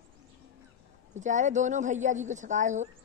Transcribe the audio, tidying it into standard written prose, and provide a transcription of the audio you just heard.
बेचारे दोनों भैया जी को छकाए हो।